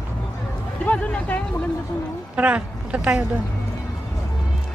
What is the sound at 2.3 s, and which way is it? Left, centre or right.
Speech, centre.